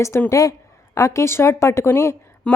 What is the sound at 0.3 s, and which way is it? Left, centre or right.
A woman's voice, left.